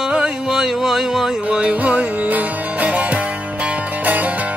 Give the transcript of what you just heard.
Vay vay vay vay vay.